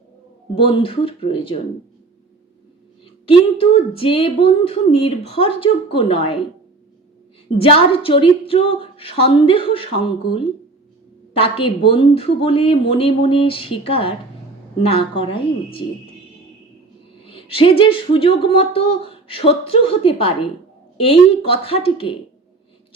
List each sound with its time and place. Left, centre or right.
0.5 s speech: left
3.2 s speech: left
7.6 s speech: left
17.2 s speech: left